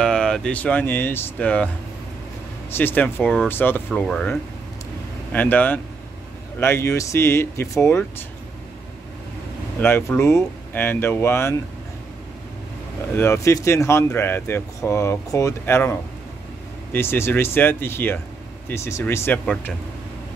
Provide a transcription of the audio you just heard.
This one is the system for third floor, and then like you see default like blue and the one the 1500 code error. This is reset here. This is reset button.